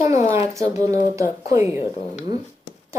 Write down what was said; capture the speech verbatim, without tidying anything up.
Son olarak da bunu da koyuyorum.